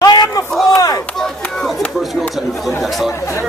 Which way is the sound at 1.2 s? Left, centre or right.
Centre.